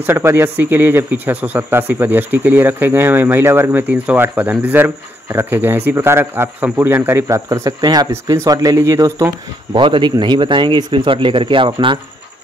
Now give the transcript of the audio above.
59 पद SC के लिए, जबकि 687 पद ST के लिए रखे गए हैं। वहीं महिला वर्ग में 308 पद अनरिजर्व रखे गए हैं। इसी प्रकार आप संपूर्ण जानकारी प्राप्त कर सकते हैं। आप स्क्रीनशॉट ले लीजिए दोस्तों, बहुत अधिक नहीं बताएंगे। स्क्रीनशॉट लेकर के आप अपना